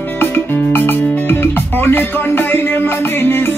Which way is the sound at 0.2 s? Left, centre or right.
Left.